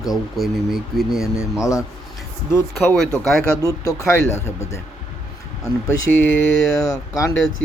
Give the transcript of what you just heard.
ગાઉ કોઈને મેકવી નહીં. અને માળા દૂધ ખાવું હોય તો ગાય ઘા દૂધ તો ખાઈ લે છે બધે. અને પછી કાંડેથી.